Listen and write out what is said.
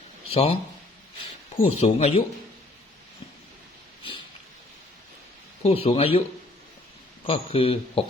2ผู้สูงอายุ ผู้สูงอายุ ก็คือ